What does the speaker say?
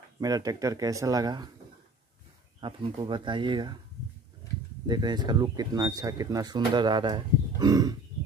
मेरा ट्रैक्टर कैसा लगा आप हमको बताइएगा। देख रहे हैं इसका लुक कितना अच्छा, कितना सुंदर आ रहा है।